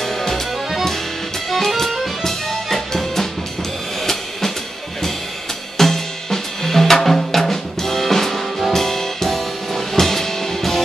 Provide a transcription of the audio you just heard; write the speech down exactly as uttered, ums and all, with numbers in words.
(no speech)